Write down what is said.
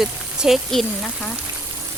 เช็คอินนะคะ